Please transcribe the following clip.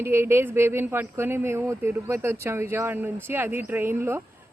28 days బేబీని పట్టుకొని మేము తిరుపతి వచ్చాం విజయవాడ నుంచి, అది ట్రైన్లో.